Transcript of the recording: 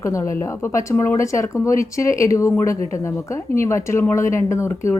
ചേർക്കുന്നുള്ളല്ലോ. അപ്പോൾ പച്ചമുളക് കൂടെ ചേർക്കുമ്പോൾ ഒരു ഇച്ചിരി എരിവും കൂടെ കിട്ടും നമുക്ക്. ഇനി വറ്റൽമുളക് 2 നുറുക്കി.